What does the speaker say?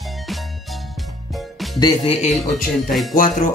Desde el 84